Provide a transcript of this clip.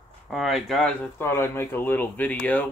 Alright guys, I thought I'd make a little video.